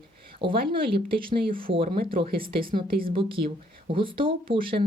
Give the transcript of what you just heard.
Овально-еліптичної форми, трохи стиснутий з боків, густо опушений.